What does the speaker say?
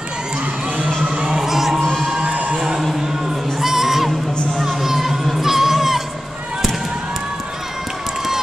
Mr. Cash Germany against Passage.